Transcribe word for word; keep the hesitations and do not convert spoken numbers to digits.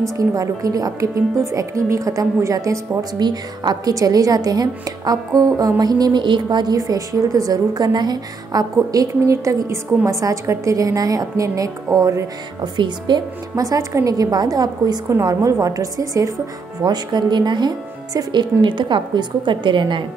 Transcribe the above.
Skin वालों के लिए आपके पिंपल्स, एक्ने भी ख़त्म हो जाते हैं, स्पॉट्स भी आपके चले जाते हैं। आपको महीने में एक बार ये फेशियल तो ज़रूर करना है। आपको एक मिनट तक इसको मसाज करते रहना है अपने नेक और फेस पे। मसाज करने के बाद आपको इसको नॉर्मल वाटर से सिर्फ वॉश कर लेना है। सिर्फ एक मिनट तक आपको इसको करते रहना है।